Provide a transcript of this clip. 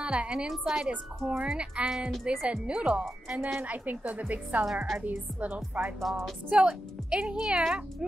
And inside is corn, and they said noodle. And then I think though the big seller are these little fried balls. So in here,